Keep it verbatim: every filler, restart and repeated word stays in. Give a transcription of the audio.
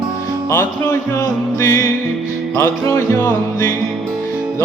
А троянди, а троянди.